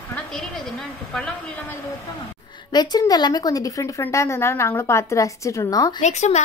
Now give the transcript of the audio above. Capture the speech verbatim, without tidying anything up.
ஆனால் தெரியல இது என்னன்ட்டு. பல்லாங்குழி இல்லாமல் இதில் வைப்பாங்க. வச்சிருந்த எல்லாமே கொஞ்சம் டிஃப்ரெண்ட் டிஃப்ரெண்ட்டாக இருந்ததுனால நாங்களும் பார்த்து ரசிச்சுட்டு இருந்தோம். நெக்ஸ்ட்.